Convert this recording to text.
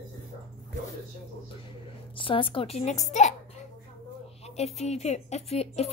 So let's go to the next step. If you